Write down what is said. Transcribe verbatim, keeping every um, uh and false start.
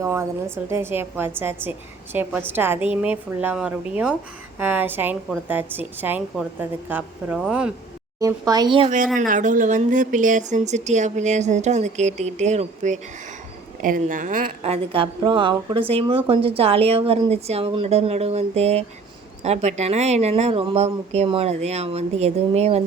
அதனால சொல்லிட்டு ஷேப் வச்சாச்சு. ஷேப் வச்சுட்டு அதையுமே ஃபுல்லாக மறுபடியும் ஷைன் கொடுத்தாச்சு. ஷைன் கொடுத்ததுக்கப்புறம் என் பையன் வேறு நடுவில் வந்து பிள்ளையார் செஞ்சுட்டியா பிள்ளையார் செஞ்சுட்டு வந்து கேட்டுக்கிட்டே ரொம்ப இருந்தான். அதுக்கப்புறம் அவன் கூட செய்யும்போது கொஞ்சம் ஜாலியாகவும் இருந்துச்சு. அவங்க நடுவில் நடுவு வந்து. பட் ஆனால் என்னென்னா ரொம்ப முக்கியமானது அவன் வந்து எதுவுமே வந்து.